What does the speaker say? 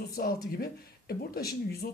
136 gibi. Burada şimdi 130.